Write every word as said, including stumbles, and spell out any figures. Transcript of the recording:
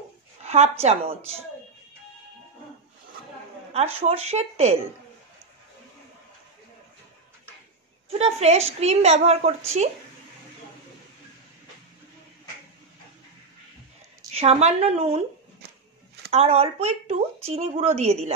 Half চামচ আর সর্ষের তেল। কিছুটা ফ্রেশ ক্রিম ব্যবহার করছি, সামান্য নুন আর অল্প একটু চিনি গুঁড়ো দিয়ে দিলাম।